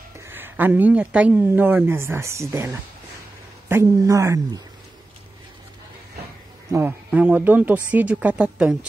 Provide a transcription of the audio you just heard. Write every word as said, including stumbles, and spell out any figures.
A minha tá enorme as hastes dela. Tá enorme. Ó, é um odontocídio catatante.